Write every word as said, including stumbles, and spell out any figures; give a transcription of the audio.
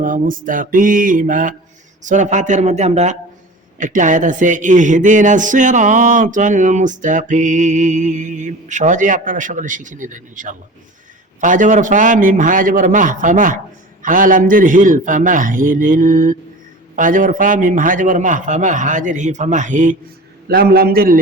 মুস্তাকিমা। সূরা ফাতিহার মধ্যে আমরা একটি আয়াত আছে, ইহদিনাস সিরাতাল মুস্তাকিম। সহজেই আপনারা সকলে শিখে নিলেন ইনশাআল্লাহ। ফা জবর ফা, মিম হা জবর মাহ, ফামাহ, হা লাম জের হিল, ফামাহ হিলিল। ফা জবর ফা, মিম হা জবর মাহ, ফামাহ, হা জের হি, ফামাহ হি, লাম লাম জের।